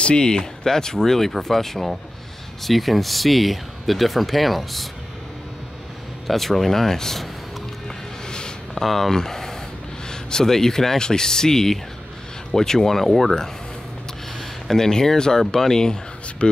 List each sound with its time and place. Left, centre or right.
0.0 s speech: left; by 4.8 s centre
6.2 s speech: centre
8.3 s a sound: left
8.8 s speech: centre